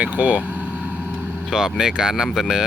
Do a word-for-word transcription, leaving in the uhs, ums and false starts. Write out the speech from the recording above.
คโคร ชอบในการนำเสนอ